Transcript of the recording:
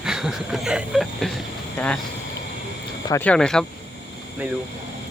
นะ พาเที่ยวหน่อยครับ ไม่รู้